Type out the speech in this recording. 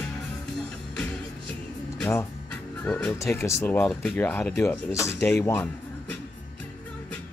Well, it'll take us a little while to figure out how to do it, but this is day one.